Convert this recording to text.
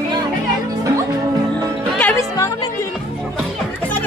Kami mga kami din.